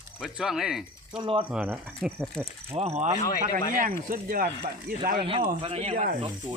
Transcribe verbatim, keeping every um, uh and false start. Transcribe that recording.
เบิดช่วงเลยนี่ ต้นรถ ว่านะ หัวหอมผักกระแยงสุดยอดอีสานเฮา ผักกระแยง สุดยอด ตบตู